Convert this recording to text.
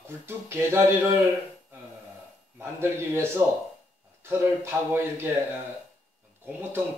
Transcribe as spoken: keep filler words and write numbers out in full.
굴뚝 개다리를 어, 만들기 위해서 틀을 파고 이렇게 어, 고무통.